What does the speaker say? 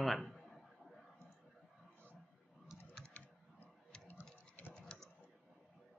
One.